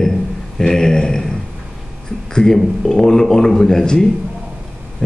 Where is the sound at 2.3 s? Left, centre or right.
Centre.